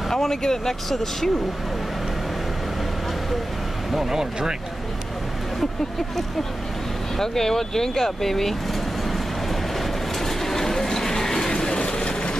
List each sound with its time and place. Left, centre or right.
0.1 s speech: centre
4.1 s speech: right
7.2 s speech: centre
9.8 s train: centre
11.8 s vehicle: left